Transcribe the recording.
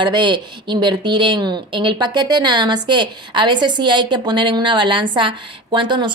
De invertir en el paquete, nada más que a veces sí hay que poner en una balanza cuánto nos